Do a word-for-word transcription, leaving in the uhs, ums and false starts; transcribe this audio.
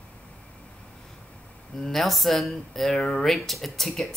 Nelson uh, ripped a ticket.